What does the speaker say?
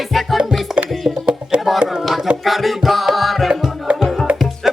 কোন মিস্ত্রি, এ বড় আজব কারিগর। মনরে।